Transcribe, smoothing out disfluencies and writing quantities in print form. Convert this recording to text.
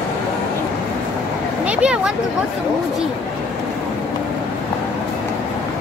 Maybe I want to go to Muji.